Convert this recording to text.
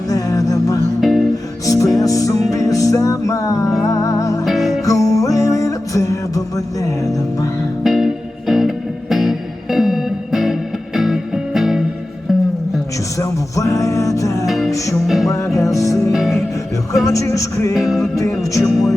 Мене нема, спи собі сама, коли біля тебе мене нема. Часом буває так, що в магазині ти хочеш крикнути, в чому.